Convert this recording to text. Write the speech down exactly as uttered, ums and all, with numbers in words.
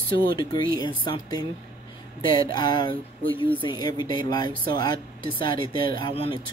Pursue a degree in something that I will use in everyday life. So I decided that I wanted to.